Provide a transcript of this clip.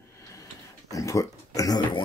And put another one.